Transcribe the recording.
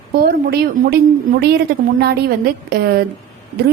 போர் முடியறதுக்கு முன்னாடி வந்து.